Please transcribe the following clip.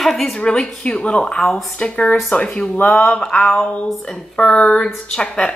I have these really cute little owl stickers. So if you love owls and birds, check that